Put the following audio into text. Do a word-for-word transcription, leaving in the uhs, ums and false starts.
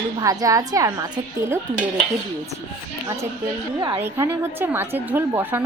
ভাজা আছে, আর মাছের তেলও তুলে রেখে দিয়েছি মাছের তেল দিয়ে। আর এখানে হচ্ছে মাছের ঝোল বসানো।